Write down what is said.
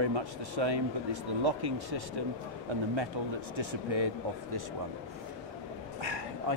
Very much the same, but it's the locking system and the metal that's disappeared off this one. I